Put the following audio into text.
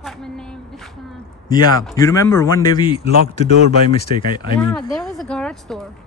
Apartment name is Yeah, you remember one day we locked the door by mistake. I mean, there was a garage door.